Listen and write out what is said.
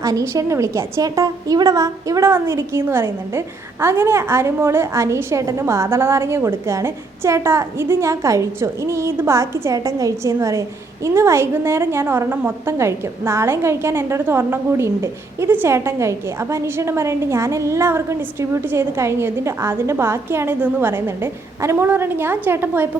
അനീഷേട്ടനെ വിളിക്കുക, ചേട്ടാ ഇവിടെ വാ, ഇവിടെ വന്നിരിക്കുകയെന്ന് പറയുന്നുണ്ട്. അങ്ങനെ അനുമോള് അനീഷേട്ടന് മാതള നാരങ്ങ കൊടുക്കുകയാണ്. ചേട്ടാ ഇത് ഞാൻ കഴിച്ചു, ഇനി ഇത് ബാക്കി ചേട്ടൻ കഴിച്ചേന്ന് പറയും. ഇന്ന് വൈകുന്നേരം ഞാൻ ഒരെണ്ണം മൊത്തം കഴിക്കും, നാളെയും കഴിക്കാൻ എന്റെ അടുത്ത് ഒരെണ്ണം കൂടി ഉണ്ട്, ഇത് ചേട്ടൻ കഴിക്കുക. അപ്പോൾ അനീഷേട്ടൻ പറയുന്നുണ്ട് ഞാൻ എല്ലാവർക്കും ഡിസ്ട്രിബ്യൂട്ട് ചെയ്ത് കഴിഞ്ഞു, അതിന്റെ ബാക്കിയാണ് ഇതെന്ന് പറയുന്നുണ്ട്. അനുമോൾ പറയുന്നുണ്ട് ഞാൻ ചേട്ടൻ പോയപ്പോൾ